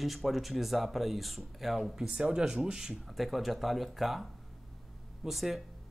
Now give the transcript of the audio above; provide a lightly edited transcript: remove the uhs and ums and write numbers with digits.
A gente pode utilizar para isso é o pincel de ajuste, a tecla de atalho é K. Você